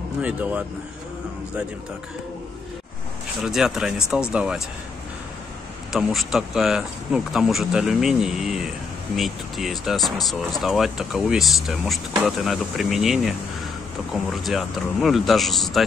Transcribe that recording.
Ну и да ладно, сдадим так. Радиатор я не стал сдавать, потому что такая, ну, к тому же это алюминий и медь тут есть, да, смысл сдавать, такая увесистая. Может, куда-то я найду применение такому радиатору, ну или даже сдать.